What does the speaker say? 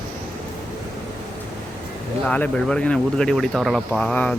ಎಲ್ಲ ಆಲೆ ಬೆಳಬೆಳಗ್ಗೆನೆ ಊದ್ಗಡ್ಡಿ ಹೊಡಿತಾವ್ರಲ್ಲಪ್ಪ.